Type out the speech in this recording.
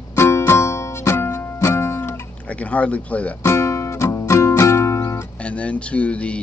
I can hardly play that. And then to the